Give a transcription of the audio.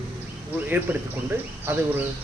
ஏற்படுத்தி கொண்டு அதை ஒரு